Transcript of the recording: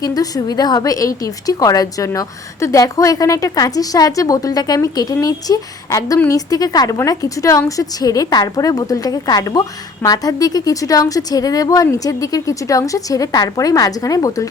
কিন্তু সুবিধা হবে এই টিপসটি করার জন্য। তো দেখো, এখানে একটা কাঁচির সাহায্যে বোতলটাকে আমি কেটে নিচ্ছি। একদম নিচ থেকে কাটবো না, কিছুটা অংশ ছেড়ে তারপরে বোতলটাকে কাটবো। মাথার দিকে কিছুটা অংশ ছেড়ে দেবো আর নিচের দিকের কিছুটা অংশ ছেড়ে তারপরেই মাঝখানে বোতলটা।